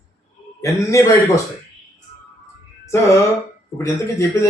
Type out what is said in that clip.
అన్నీ బయటకు వస్తాయి. సో ఇప్పుడు ఇంతకీ చెప్పేది.